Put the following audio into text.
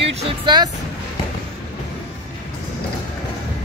Huge success.